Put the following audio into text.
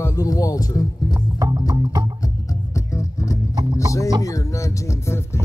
Little Walter. Same year, 1950.